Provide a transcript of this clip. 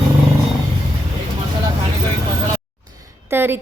तर.